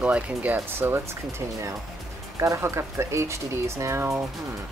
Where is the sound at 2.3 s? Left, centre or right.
Right.